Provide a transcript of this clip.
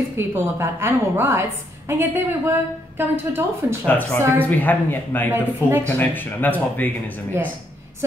People about animal rights, and yet there we were going to a dolphin show. That's right, because we hadn't yet made the full connection, and that's what veganism is. Yeah.